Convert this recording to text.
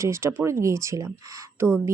ড্রেসটা পরে গিয়েছিলাম। তো।